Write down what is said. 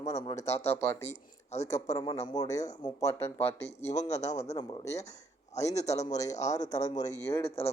நம்மளுடைய தாத்தா பாட்டி, அதுக்கப்புறமா நம்மளுடைய முப்பாட்டன் பாட்டி, இவங்க தான் வந்து நம்மளுடைய 5 தலைமுறை, 6 தலைமுறை, 7 தலைமுறை.